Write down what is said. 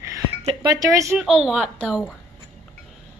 But there isn't a lot though.